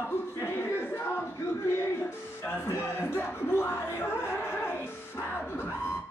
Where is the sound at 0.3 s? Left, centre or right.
Left.